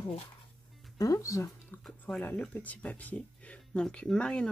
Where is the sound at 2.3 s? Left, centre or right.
Left.